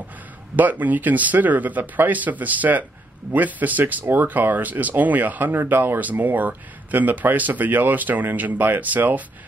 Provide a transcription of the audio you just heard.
But when you consider that the price of the set with the 6 ore cars is only $100 more than the price of the Yellowstone engine by itself,